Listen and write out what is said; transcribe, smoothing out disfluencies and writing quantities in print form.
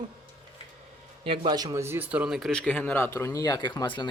Як бачимо, зі сторони кришки генератору ніяких масляних